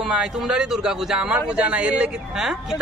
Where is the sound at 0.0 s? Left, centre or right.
Centre.